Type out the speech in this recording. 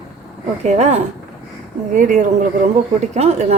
ஓகேவா? இந்த வீடியோ உங்களுக்கு ரொம்ப பிடிக்கும். இது.